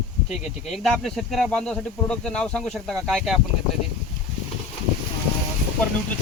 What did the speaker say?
ठीक आहे, ठीक आहे. एकदा आपल्या शेतकऱ्या बांधवासाठी प्रोडक्टचं नाव सांगू शकता का, काय काय आपण घेतलं ते? Super nutri.